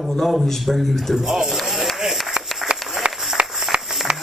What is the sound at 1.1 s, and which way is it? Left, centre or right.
Speech, centre.